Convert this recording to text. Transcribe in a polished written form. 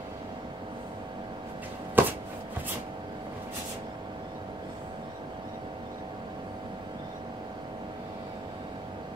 (no speech)